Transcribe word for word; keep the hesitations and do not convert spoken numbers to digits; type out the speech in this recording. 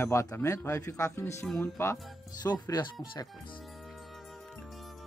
Arrebatamento, vai ficar aqui nesse mundo para sofrer as consequências.